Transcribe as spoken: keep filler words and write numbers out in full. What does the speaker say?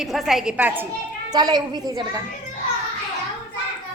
ફસાઈ ગઈ પાછી. ચાલ, એ ઊભી થઈ જા બેટા.